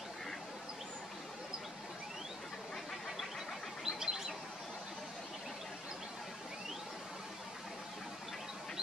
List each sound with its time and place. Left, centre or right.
3.8 s bird: centre